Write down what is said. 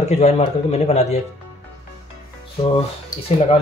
करके ज्वाइन मार करके मैंने बना दिया। सो इसे लगा।